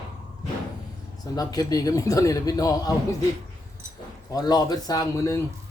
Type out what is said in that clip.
สำหรับคลิปนี้ก็มีเท่านี้แหละพี่น้องเอาสิ ถอดล้อเป็นสร้างมือหนึง